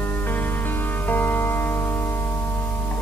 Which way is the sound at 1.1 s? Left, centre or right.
Left.